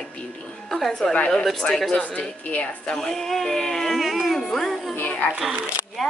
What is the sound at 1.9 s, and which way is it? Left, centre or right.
Speech, left.